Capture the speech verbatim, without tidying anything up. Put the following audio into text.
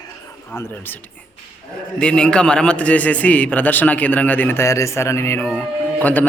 Andhra university. దీన్ని ఇంకా మరమ్మతు చేసేసి ప్రదర్శన కేంద్రంగా దీన్ని తయారు చేస్తారని నేను కొంతమంది.